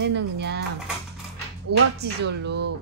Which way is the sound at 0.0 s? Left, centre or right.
Right.